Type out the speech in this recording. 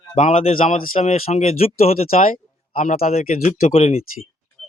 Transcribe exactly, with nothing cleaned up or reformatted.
বাংলাদেশ জামাত ইসলামের সঙ্গে যুক্ত হতে চায়, আমরা তাদেরকে যুক্ত করে নিচ্ছি।